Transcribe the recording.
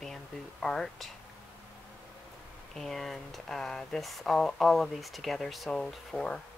Bamboo Art. And this all of these together sold for